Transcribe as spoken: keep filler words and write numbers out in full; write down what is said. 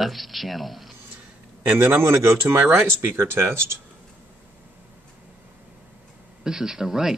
Left channel. And then I'm gonna go to my right speaker test. This is the right.